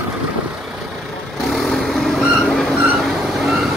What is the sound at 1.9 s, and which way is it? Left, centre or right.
Vehicle, centre.